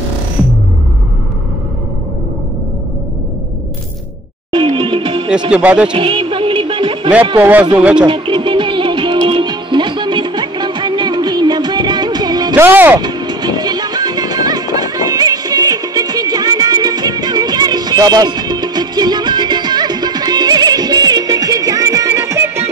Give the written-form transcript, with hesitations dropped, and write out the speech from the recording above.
इसके बाद अच्छा मैं आपको आवाज दूंगा। अच्छा जाओ, शाबाश।